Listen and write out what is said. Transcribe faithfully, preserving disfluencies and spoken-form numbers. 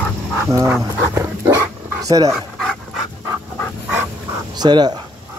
Uh, set up. Set up.